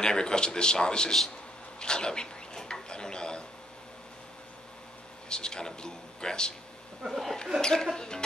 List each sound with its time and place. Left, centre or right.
0.0 s speech: centre
1.8 s a sound: left
5.3 s speech: centre
7.1 s speech: centre
7.6 s speech: centre